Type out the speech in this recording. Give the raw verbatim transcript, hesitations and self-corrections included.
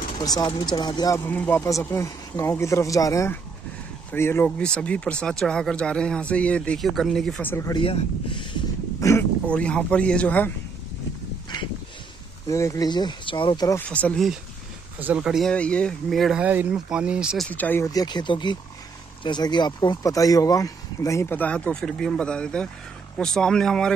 प्रसाद भी चढ़ा दिया। अब हम वापस अपने गांव की तरफ जा रहे हैं। तो ये लोग भी सभी प्रसाद चढ़ा कर जा रहे हैं यहाँ से। ये देखिए गन्ने की फसल खड़ी है और यहाँ पर ये जो है ये देख लीजिए चारों तरफ फसल ही फसल खड़ी है। ये मेड़ है, इनमें पानी से सिंचाई होती है खेतों की, जैसा कि आपको पता ही होगा, नहीं पता है तो फिर भी हम बता देते हैं। वो सामने हमारे।